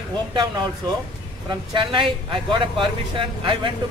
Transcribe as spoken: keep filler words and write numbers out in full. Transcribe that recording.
Hometown also. From Chennai, I got a permission. I went to